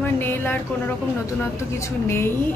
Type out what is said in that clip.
আমার নেল আর কোনো রকম নতুনত্ব কিছু নেই।